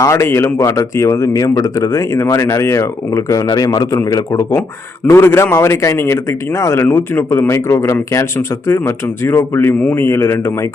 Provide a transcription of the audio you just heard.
தாடை எலும்பு அடர்த்தியை வந்து மேம்படுத்துறது. இந்த மாதிரி நிறைய உங்களுக்கு நிறைய மருத்துவ நன்மைகளை கொடுக்கும். 100 கிராம் அவரைக்காய் நீங்கள் எடுத்துக்கிட்டிங்கன்னா அதில் 130 மைக்ரோகிராம் கால்சியம் சத்து மற்றும் 0.372.